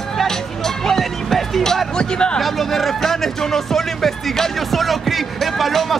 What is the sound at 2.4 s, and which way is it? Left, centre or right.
Music, centre.